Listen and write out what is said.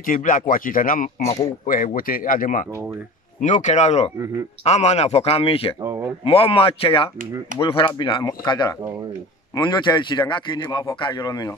T'i bila quoi sitana mako wote Adama. N'o kɛra yɔrɔ, an mana fɔ k'an min cɛ, mɔgɔ ma caya, bolofara bɛna kadara. Mun n'o tɛ sisan k'a k'i m'a fɔ k'a yɔrɔ min na.